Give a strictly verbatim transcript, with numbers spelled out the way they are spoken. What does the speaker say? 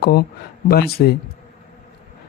બનશે.